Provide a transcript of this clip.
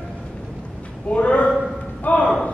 Order, arms!